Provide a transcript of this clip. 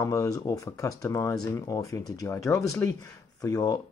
Armors, or for customizing, or if you're into G.I. Joe, obviously, for your